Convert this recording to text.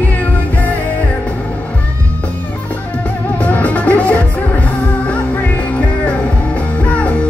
You again. You're just a heartbreaker. No.